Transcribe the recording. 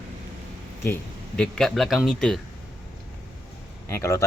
Okey, dekat belakang meter. Kalau tak